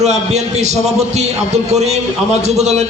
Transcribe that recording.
বিএনপির সভাপতি আব্দুল করিম, আমার যুবদলের।